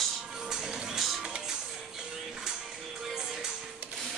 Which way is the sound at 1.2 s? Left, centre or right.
Centre.